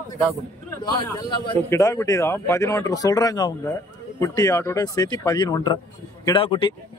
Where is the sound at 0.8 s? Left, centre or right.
Centre.